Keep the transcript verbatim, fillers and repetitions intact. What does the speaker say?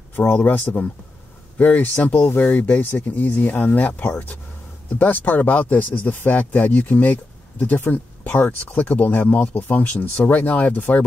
For all the rest of them. Very simple, very basic and easy on that part. The best part about this is the fact that you can make the different parts clickable and have multiple functions. So right now I have the Firebird.